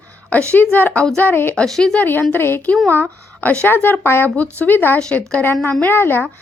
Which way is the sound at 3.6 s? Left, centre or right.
Left.